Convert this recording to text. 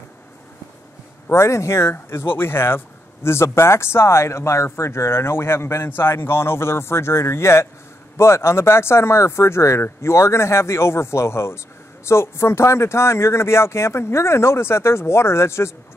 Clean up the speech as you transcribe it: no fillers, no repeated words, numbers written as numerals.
Right in here is what we have. This is the back side of my refrigerator. I know we haven't been inside and gone over the refrigerator yet, but on the back side of my refrigerator, you are going to have the overflow hose. So from time to time, you're going to be out camping, you're going to notice that there's water that's just